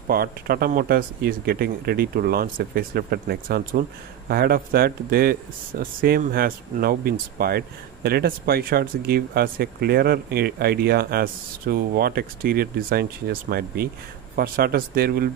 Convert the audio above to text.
Part, Tata Motors is getting ready to launch the facelifted Nexon soon. Ahead of that, the same has now been spied. The latest spy shots give us a clearer idea as to what exterior design changes might be. For starters, there will